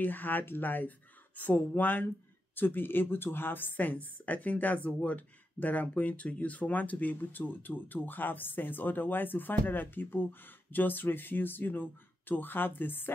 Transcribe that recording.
Hard life for one to be able to have sense. I think that's the word that I'm going to use, for one to be able to have sense. Otherwise, you find out that people just refuse, to have the sense.